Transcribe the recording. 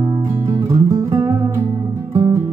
(no speech)